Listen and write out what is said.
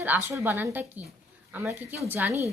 আসল বানানটা কি আমরা কি কেউ জানি?